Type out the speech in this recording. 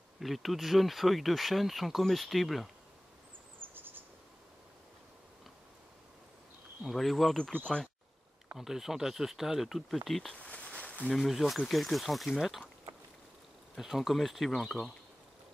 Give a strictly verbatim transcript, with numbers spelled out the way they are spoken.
Les toutes jeunes feuilles de chêne sont comestibles. On va les voir de plus près. Quand elles sont à ce stade toutes petites, elles ne mesurent que quelques centimètres, elles sont comestibles encore.